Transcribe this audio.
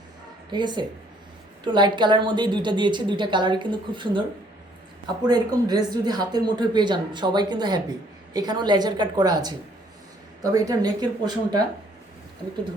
ঠিক আছে? একটু লাইট কালারের মধ্যেই দুইটা দিয়েছি, দুইটা কালারই কিন্তু খুব সুন্দর। আপুরা এরকম ড্রেস যদি হাতের মুঠোয় পেয়ে যান, সবাই কিন্তু হ্যাপি। এখানেও লেজার কাট করা আছে। তবে এটা নেকের পোর্শনটা আমি একটু।